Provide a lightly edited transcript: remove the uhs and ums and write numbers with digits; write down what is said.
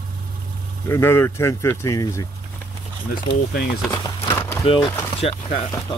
Another 10, 15 easy. And this whole thing is just filled, check.